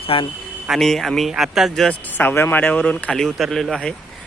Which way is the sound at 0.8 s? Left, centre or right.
Centre.